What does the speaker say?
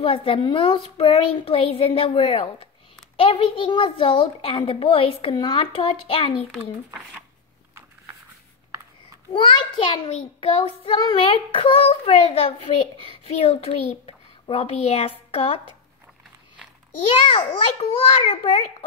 Was the most boring place in the world. Everything was old and the boys could not touch anything. Why can't we go somewhere cool for the field trip? Robbie asked Scott. Yeah, like water park.